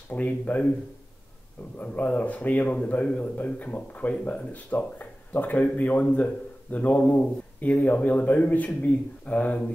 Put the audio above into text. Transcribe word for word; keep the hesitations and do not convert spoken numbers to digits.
Splayed bow, or rather a flare on the bow, where the bow came up quite a bit and it stuck, stuck out beyond the, the normal area where the bow should be. And